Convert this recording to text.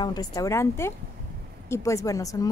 Un restaurante y pues bueno, son